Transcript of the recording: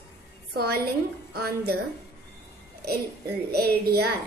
falling on the LDR.